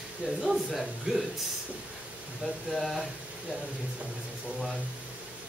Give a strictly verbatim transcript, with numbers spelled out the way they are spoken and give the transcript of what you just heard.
Yeah, those are good, but uh, yeah, everything's progressing forward.